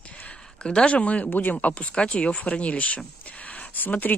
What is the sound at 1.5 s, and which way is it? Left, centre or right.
Speech, left.